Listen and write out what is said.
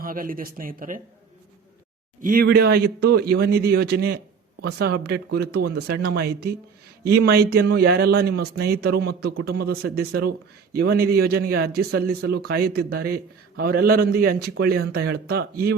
ಆಗಲಿದೆ ಸ್ನೇಹಿತರೆ. ಈ ವಿಡಿಯೋ ಆಗಿತ್ತು ಯುವನಿಧಿ ಯೋಜನೆ ಹೊಸ ಅಪ್ಡೇಟ್ ಕುರಿತು ಒಂದು ಸಣ್ಣ ಮಾಹಿತಿ. ಈ ಮಾಹಿತಿಯನ್ನು ಯಾರೆಲ್ಲ ನಿಮ್ಮ ಸ್ನೇಹಿತರು ಮತ್ತು ಕುಟುಂಬದ ಸದಸ್ಯರು ಯುವನಿಧಿ ಯೋಜನೆಗೆ ಅರ್ಜಿ ಸಲ್ಲಿಸಲು ಕಾಯುತ್ತಿದ್ದಾರೆ, ಅವರೆಲ್ಲರೊಂದಿಗೆ ಹಂಚಿಕೊಳ್ಳಿ ಅಂತ ಹೇಳ್ತಾ ಈ.